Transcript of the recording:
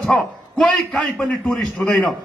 छ, कोही कहीँ पनि टुरिस्ट हुँदैन।